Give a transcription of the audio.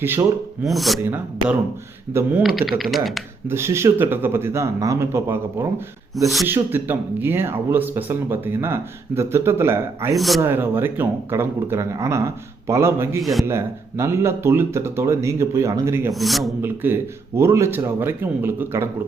கிஷோர், 3 பார்த்தீங்கன்னா தருண். இந்த 3 திட்டத்தில் இந்த சிசு திட்டத்தை பற்றி தான் நாம் இப்போ பார்க்க போகிறோம். இந்த சிசு திட்டம் ஏன் அவ்வளோ ஸ்பெஷல்னு பார்த்தீங்கன்னா, இந்த திட்டத்தில் 50,000 வரைக்கும் கடன் கொடுக்குறாங்க. ஆனால் பல வங்கிகளில் நல்ல தொழில் திட்டத்தோடு நீங்கள் போய் அணுகுறீங்க அப்படின்னா உங்களுக்கு 1 லட்ச ரூபா வரைக்கும் உங்களுக்கு கடன் கொடுக்குறாங்க.